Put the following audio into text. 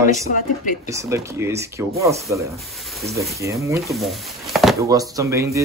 Chocolate preto. Esse daqui, esse aqui eu gosto, galera. Esse daqui é muito bom. Eu gosto também.